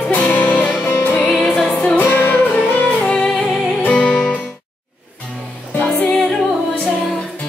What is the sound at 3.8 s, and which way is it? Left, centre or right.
Music, left.